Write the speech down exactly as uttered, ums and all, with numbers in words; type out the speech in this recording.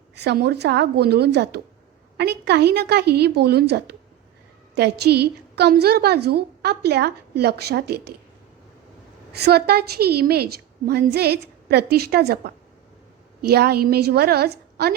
समोरचा गोंधळून जातो आणि काही ना काही बोलून जातो. त्याची कमजोर बाजू आपल्या लक्षात येते. स्वतःची इमेज म्हणजेच प्रतिष्ठा जपा. या इमेजवरच अनेक.